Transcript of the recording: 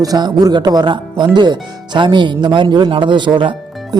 குரு கிட்ட வர்றேன். வந்து சாமி இந்த மாதிரின்னு சொல்லி நடந்ததை சொல்கிறேன்.